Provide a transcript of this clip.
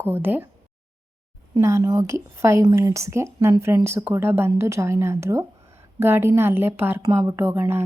ಹೋದೆ. ನಾನು ಹೋಗಿ 5 ಮಿನಿಟ್ಸ್ಗೆ ನನ್ನ ಫ್ರೆಂಡ್ಸು ಕೂಡ ಬಂದು ಜಾಯ್ನ್ ಆದರು. ಗಾಡಿನ ಅಲ್ಲೇ ಪಾರ್ಕ್ ಮಾಡಿಬಿಟ್ಟು ಹೋಗೋಣ.